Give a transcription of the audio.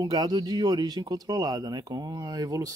Um gado de origem controlada, né? Com a evolução.